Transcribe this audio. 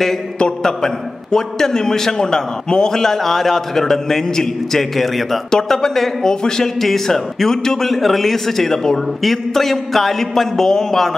തൊട്ടപ്പൻ ഒറ്റ നിമിഷം കൊണ്ടാണ് മോഹൻലാൽ ആരാധകരുടെ നെഞ്ചിൽ ചേക്കേറിയത്. തൊട്ടപ്പന്റെ ഒഫീഷ്യൽ ടീസർ യൂട്യൂബിൽ റിലീസ് ചെയ്തപ്പോൾ ഇത്രയും കലിപ്പൻ ബോംബാണ്.